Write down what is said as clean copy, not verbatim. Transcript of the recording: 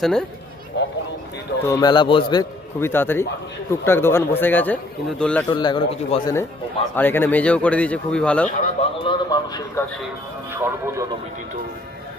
এখানে তো মেলা বসবে খুবই তাড়াতাড়ি। টুকটাক দোকান বসে গেছে, কিন্তু দোল্লা টোল্লা এখনো কিছু বসেনি। আর এখানে মেঝেও করে দিয়েছে, খুবই ভালো। সারা বাংলার মানুষের কাছে সর্বজনবিদিত।